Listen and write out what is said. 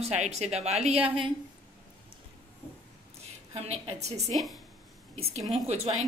Side से दबा लिया है। हमने अच्छे से इसके मुंह को ज्वाइन।